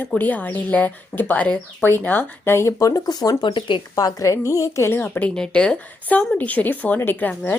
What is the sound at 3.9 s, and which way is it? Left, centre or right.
Speech, left.